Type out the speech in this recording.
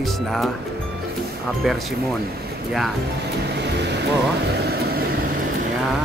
Na persimmon. Yan. Po. Yan.